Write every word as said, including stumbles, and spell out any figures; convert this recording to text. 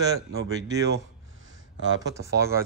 No big deal. Uh, I put the fog lights.